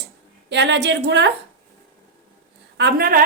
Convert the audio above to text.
এলাচের গুঁড়া। আপনারা